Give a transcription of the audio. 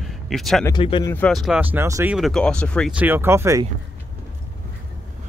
You've technically been in first class now, so you would have got us a free tea or coffee.